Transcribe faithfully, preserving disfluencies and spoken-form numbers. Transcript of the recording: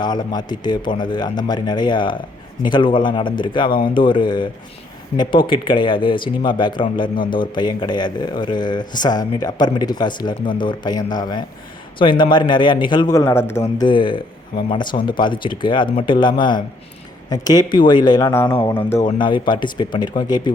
ஆளை மாற்றிட்டு போனது, அந்த மாதிரி நிறையா நிகழ்வுகள்லாம் நடந்திருக்கு. அவன் வந்து ஒரு நெப்போ கிட் கிடையாது, சினிமா பேக்ரவுண்ட்லேருந்து வந்த ஒரு பையன் கிடையாது, ஒரு ச mid upper middle கிளாஸ்லேருந்து வந்த ஒரு பையன் தான் அவன். ஸோ இந்த மாதிரி நிறையா நிகழ்வுகள் நடந்தது வந்து அவன் மனசை வந்து பாதிச்சிருக்கு. அது மட்டும் இல்லாமல் கேபிஒய்லலாம் நானும் அவனை வந்து ஒன்றாவே பார்ட்டிசிபேட் பண்ணியிருக்கோம். கேபி.